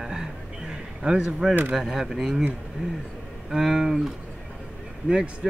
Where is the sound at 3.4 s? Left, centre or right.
Centre.